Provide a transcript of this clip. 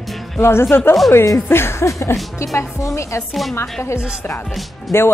Loja Santa Luz. Que perfume é sua marca registrada? Deu.